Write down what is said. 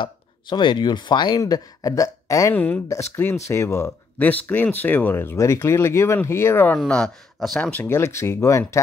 Somewhere you'll find at the end screensaver. This screensaver is very clearly given here on a Samsung Galaxy. Go and tap.